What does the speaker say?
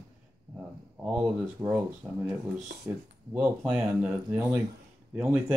All of this growth. I mean, it was well planned. The only thing.